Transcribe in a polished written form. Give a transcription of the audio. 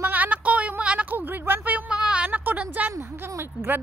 Mga anak ko, yung mga anak ko, grade 1 pa yung mga anak ko nandyan. Hanggang nag-grad.